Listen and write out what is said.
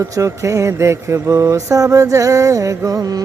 চোখে দেখবো সব যে।